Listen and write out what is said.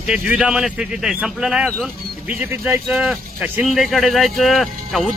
ते द्विधा मनस्थितीत आहे, संपलं नाही अजून. बीजेपीत जायचं का शिंदेकडे जायचं का?